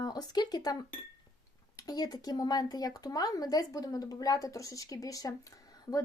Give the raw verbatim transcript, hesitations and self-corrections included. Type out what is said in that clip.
Оскільки там є такі моменти, як туман, ми десь будемо додавати трошечки більше.